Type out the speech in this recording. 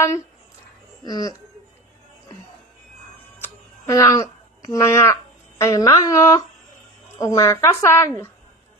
Mga alimango, o mga kasag.